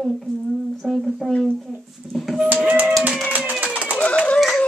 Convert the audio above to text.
Say goodbye.